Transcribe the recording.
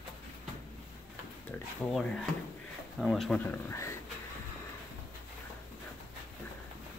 34. I almost went to.